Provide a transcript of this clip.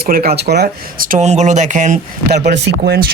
করে কাজ করা, স্টোনগুলো দেখেন, তারপরে সিকোয়েন্স।